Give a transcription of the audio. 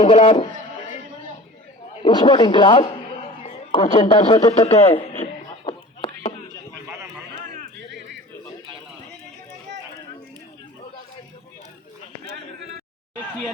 Club sporting club করছেন তার সতীর্থকে।